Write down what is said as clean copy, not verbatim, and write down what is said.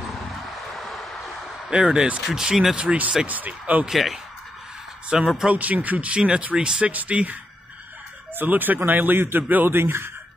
There it is, Cucina 360. Okay. So I'm approaching Cucina 360. So it looks like when I leave the building,